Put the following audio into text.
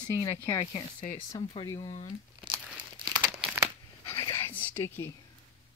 Scene, I can't say it. Sum 41. Oh my god, it's sticky.